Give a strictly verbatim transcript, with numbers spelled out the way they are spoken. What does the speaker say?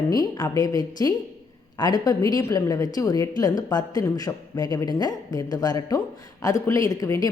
பண்ணி அப்படியே வச்சு அடுப்பை மீடியம் ஃப்ளேமில் வச்சு ஒரு எட்டுலேருந்து பத்து நிமிஷம் வேக விடுங்க. வெந்து வரட்டும். அதுக்குள்ளே இதுக்கு வேண்டிய.